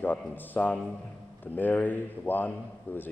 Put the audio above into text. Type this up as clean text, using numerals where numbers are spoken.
Begotten Son, to Mary, the one who was